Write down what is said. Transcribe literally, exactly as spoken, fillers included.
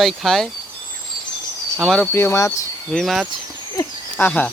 খায়। আমারও প্রিয় মাছ রুই মাছ। আহা।